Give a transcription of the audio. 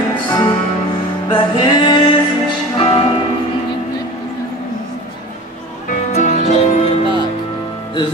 See that isn't shown. There's